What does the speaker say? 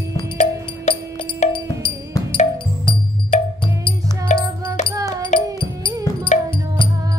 Keshava Kali.